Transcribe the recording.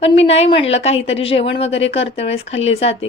पण मी नाही म्हणलं, काहीतरी जेवण वगैरे करते वेळेस खाल्ली जाते.